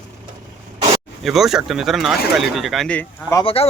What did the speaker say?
हे बघू शकता मित्रांनो, अशा क्वालिटीचे कांदे. बाबा, काय?